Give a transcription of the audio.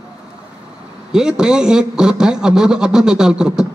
ये थे एक ग्रुप है अबू निदाल ग्रुप।